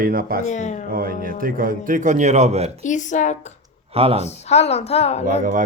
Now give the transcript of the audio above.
Napastnik. Nie. Oj nie, tylko nie Robert. Isak. Haaland. Haaland, Haaland. Uwaga, uwaga.